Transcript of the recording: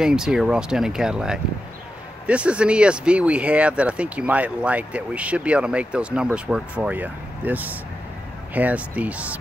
James here, Ross Downey Cadillac. This is an ESV we have that I think you might like, that we should be able to make those numbers work for you. This has the